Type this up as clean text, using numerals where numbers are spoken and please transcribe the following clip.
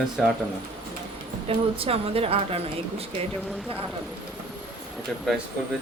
আছে 8 আনা। এটা হচ্ছে আমাদের 8 আনা, 21 ক্যারেটের মধ্যে 8 আনা। এটা প্রাইস পড়বে।